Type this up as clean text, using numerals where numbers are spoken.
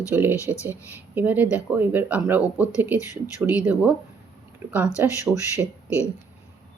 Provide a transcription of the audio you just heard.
চলে এসেছে। এবারে দেখো, এবার আমরা ওপর থেকে ছড়িয়ে দেবো একটু কাঁচা সর্ষের তেল।